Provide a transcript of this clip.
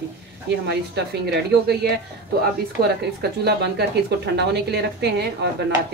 ये हमारी stuffing ready हो गई है। तो अब इसका चूल्हा बंद करके इसको ठंडा होने के लिए रखते हैं और बनाते।